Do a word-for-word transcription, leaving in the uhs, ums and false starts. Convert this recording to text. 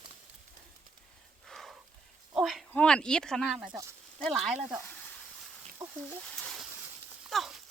โอ้ยฮ้อนอีทขนาดเลยเจ้า ได้หลายแล้วเจ้า โอ้โห